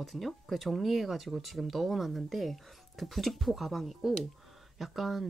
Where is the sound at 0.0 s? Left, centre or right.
Centre.